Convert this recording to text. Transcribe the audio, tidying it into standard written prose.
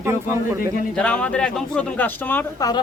Confirm করবেন। যারা আমাদের একদম পুরাতন কাস্টমার তারা।